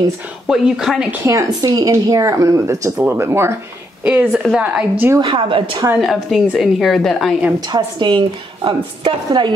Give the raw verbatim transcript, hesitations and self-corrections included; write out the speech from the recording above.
What you kind of can't see in here, I'm gonna move this just a little bit more, is that I do have a ton of things in here that I am testing, um, stuff that I